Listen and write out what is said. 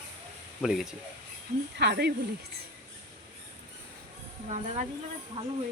ভুলে গেছি। আমি তারই ভুলে গেছি। গাঁদা গাছগুলো বেশ ভালো হয়েছে।